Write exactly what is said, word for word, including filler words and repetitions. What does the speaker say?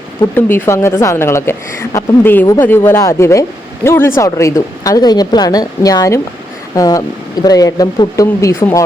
പുട്ടും ബീഫും അങ്ങനത്തെ സാധനങ്ങളൊക്കെ. അപ്പം ദേവു പതിവ് പോലെ ആദ്യമേ നൂഡിൽസ് ഓർഡർ ചെയ്തു. അത് കഴിഞ്ഞപ്പോഴാണ് ഞാനും പ്രവേട്ടനും പുട്ടും ബീഫും.